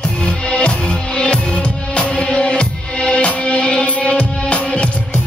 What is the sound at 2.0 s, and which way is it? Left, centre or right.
Music, left.